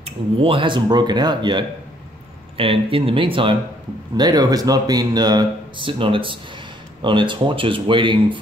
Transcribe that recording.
War hasn't broken out yet, and in the meantime, NATO has not been sitting on its haunches waiting.